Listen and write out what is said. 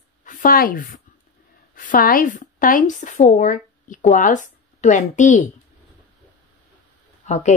5. 5 times 4 equals 20. Okay.